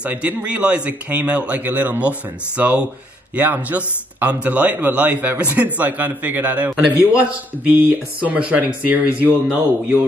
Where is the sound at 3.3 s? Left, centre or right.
Right.